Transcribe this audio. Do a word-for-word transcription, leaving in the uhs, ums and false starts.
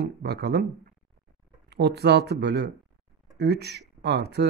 Bakalım. otuz altı bölü üç artı.